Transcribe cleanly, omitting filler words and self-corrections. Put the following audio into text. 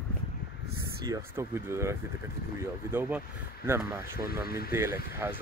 Sziasztok, üdvözöllek titeket egy újabb videóban. Nem máshonnan, mint Délegyháza.